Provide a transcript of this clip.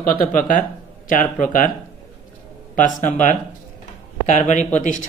কত প্রকার? 4 প্রকার। 5 নম্বর, কারবারি প্রতিষ্ঠান।